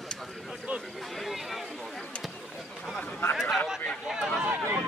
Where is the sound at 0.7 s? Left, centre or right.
Right.